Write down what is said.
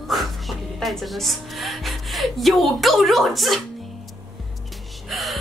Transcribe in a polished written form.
我一代真的是有够弱智。